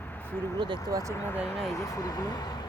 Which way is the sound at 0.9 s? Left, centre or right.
Right.